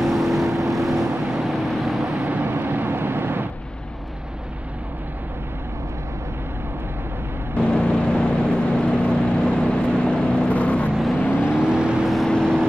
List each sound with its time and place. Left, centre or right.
0.0 s vehicle: centre
2.1 s vehicle: right
2.4 s vehicle: right
7.5 s vehicle: left
11.1 s vehicle: left
11.5 s vehicle: centre
12.3 s vehicle: centre